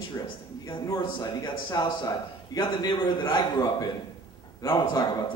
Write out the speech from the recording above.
Interesting. You got North Side, you got South Side, you got the neighborhood that I grew up in that I want to talk about.